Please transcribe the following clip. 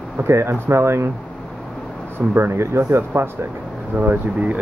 Okay, I'm smelling some burning. You're lucky that's plastic, because otherwise you'd be